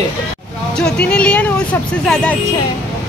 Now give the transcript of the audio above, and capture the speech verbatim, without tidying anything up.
ज्योति ने लिया ना, वो सबसे ज़्यादा अच्छा है.